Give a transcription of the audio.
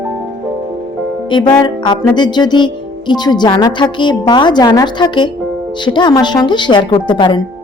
এবার আপনাদের যদি কিছু জানা থাকে বা জানার থাকে, সেটা আমার সঙ্গে শেয়ার করতে পারেন।